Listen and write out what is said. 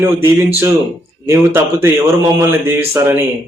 నువ్వు దీవించు, నీవు తప్పితే ఎవరు మమ్మల్ని దీవిస్తారని.